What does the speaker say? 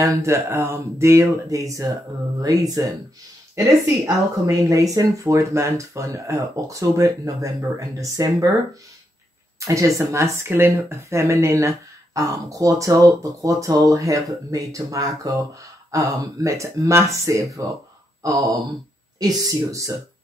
En deel deze lezen. Het is de algemeen lezen voor de maand van oktober, november en december. Het is een masculine, feminine kwartaal. De kwartaal heeft mee te maken met massive issues.